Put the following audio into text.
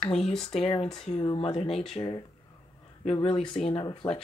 When you stare into Mother Nature, you're really seeing a reflection.